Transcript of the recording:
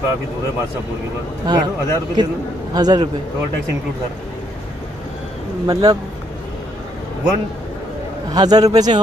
काफ़ी दूर है बादशाहपुर के पास। हाँ। 1000 रुपये देना। 1000 रुपये। Toll tax include sir. मतलब 1000 रुपये से।